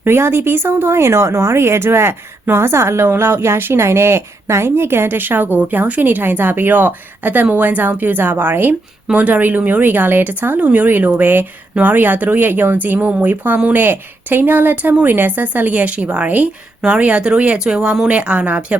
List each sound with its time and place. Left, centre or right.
0.0 s a woman's voice: right